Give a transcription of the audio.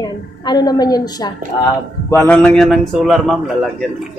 Ano naman yun siya? Kuhanan lang yan ng solar, ma'am. Lalagyan.